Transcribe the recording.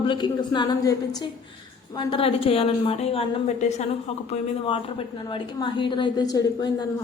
ఇంకా స్నానం చేపించి వంట రెడీ చేయాలన్నమాట. ఇక అన్నం పెట్టేశాను, ఒక పొయ్యి మీద వాటర్ పెట్టినాను వాడికి. మా హీటర్ అయితే చెడిపోయిందన్నమాట.